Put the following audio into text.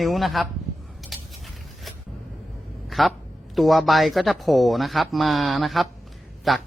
นิ้วนะครับ ครับ ตัวใบก็จะโผล่นะครับมานะครับ จาก